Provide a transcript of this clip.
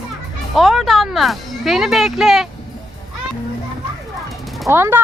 Oradan mı? Beni bekle. Ondan.